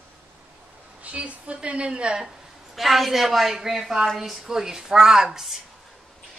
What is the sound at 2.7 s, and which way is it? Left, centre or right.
A woman's voice, centre.